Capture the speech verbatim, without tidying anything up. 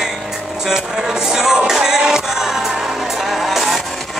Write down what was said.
To her so.